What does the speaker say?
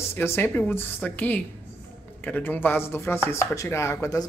Eu sempre uso isso aqui, que era de um vaso do Francisco, pra tirar a água das